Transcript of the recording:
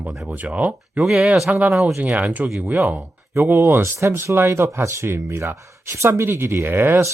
한번 해보죠. 요게 상단 housing의 안쪽이고요. 요건 stem slider parts입니다. 13mm 길이의